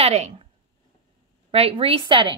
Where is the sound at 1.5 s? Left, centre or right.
Right.